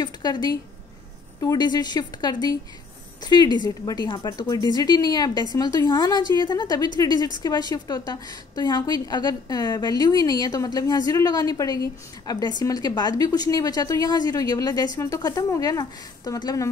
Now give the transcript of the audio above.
Shift कर दी, 2 digit shift कर दी, 3 digit, but यहाँ पर तो कोई डिजिट ही नहीं है। अब डेसिमल तो यहाँ आना चाहिए था ना, तभी 3 डिजिट्स के बाद शिफ्ट होता। तो यहाँ कोई अगर वैल्यू ही नहीं है तो मतलब यहाँ 0 लगानी पड़ेगी। अब डेसिमल के बाद भी कुछ नहीं बचा तो यहाँ 0, ये वाला डेसिमल तो खत्म हो गया ना, तो मतलब।